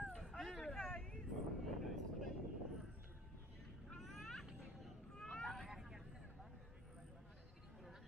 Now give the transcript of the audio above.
Olha pra cá, isso.